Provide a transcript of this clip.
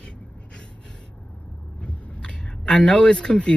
I know it's confusing.